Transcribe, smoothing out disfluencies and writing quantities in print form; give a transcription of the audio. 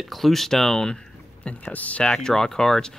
Cluestone. And sack, draw cards.